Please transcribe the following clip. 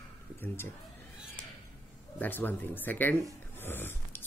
You can check. That's one thing. Second,